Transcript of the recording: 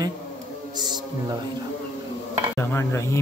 बिस्मिल्लाहिर्रहमानिर्रहीम।